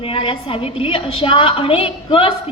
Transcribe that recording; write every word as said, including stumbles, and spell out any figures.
येणाऱ्या सावित्री अशा अनेक.